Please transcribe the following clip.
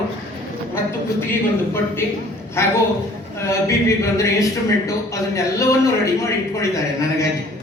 ಮತ್ತು ಕುತ್ತಿಗೆಗೊಂದು ಪಟ್ಟಿ ಹಾಗೂ BP ಬಂದರೆ ಇನ್ಸ್ಟ್ರೂಮೆಂಟು, ಅದನ್ನೆಲ್ಲವನ್ನು ರೆಡಿ ಮಾಡಿ ಇಟ್ಕೊಂಡಿದ್ದಾರೆ ನನಗಾಗಿ.